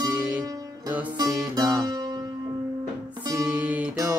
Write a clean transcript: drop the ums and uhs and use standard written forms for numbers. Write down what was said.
Si, do, si, la. Si, do.